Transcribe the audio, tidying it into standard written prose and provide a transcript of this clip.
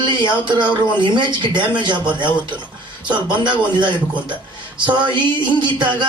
ಯಾವ ಥರ ಅವರು ಒಂದು ಇಮೇಜ್ಗೆ ಡ್ಯಾಮೇಜ್ ಆಗಬಾರ್ದು ಯಾವತ್ತೂ. ಸೊ ಅವ್ರು ಬಂದಾಗ ಒಂದು ಇದಾಗಬೇಕು ಅಂತ. ಸೊ ಹಿಂಗಿದ್ದಾಗ.